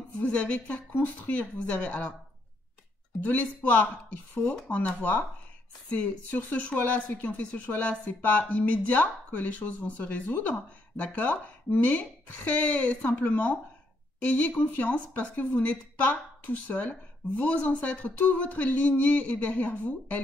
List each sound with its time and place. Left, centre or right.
0.2 s speech: left
3.2 s speech: left